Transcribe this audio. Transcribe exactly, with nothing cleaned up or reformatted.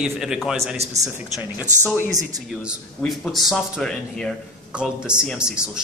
It requires any specific training. It's so easy to use. We've put software in here called the C M C. So.